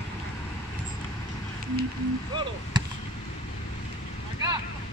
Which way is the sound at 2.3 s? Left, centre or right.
Centre.